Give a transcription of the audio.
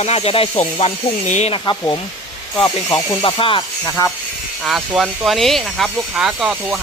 น่าจะได้ส่งวันพรุ่งนี้นะครับผมก็เป็นของคุณประภาสนะครับ ส่วนตัวนี้นะครับลูกค้าก็โทร